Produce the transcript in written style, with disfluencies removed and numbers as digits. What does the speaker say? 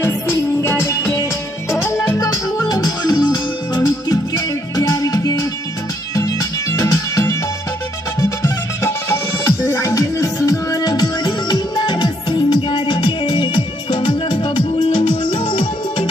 सिंगार के, कोला कबूल मोनू अंकित के प्यार के। लागल सुनर गोरी बिना रे सिंगार के, कहल कबूल मोनू अंकित।